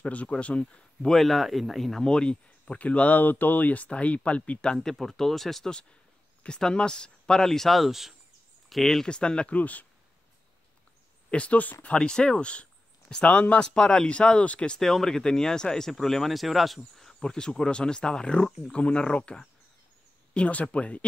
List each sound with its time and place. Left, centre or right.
0.0 s speech: left
1.1 s speech: centre
2.0 s speech: centre
4.7 s speech: centre
6.4 s speech: centre
9.0 s speech: centre
9.6 s speech: left
11.2 s speech: left
14.8 s speech: centre; by 21.0 s left